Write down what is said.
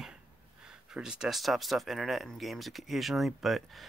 For just desktop stuff, internet, and games occasionally, but